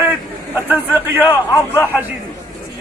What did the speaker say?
التنسيقية عبد الله حجيلي.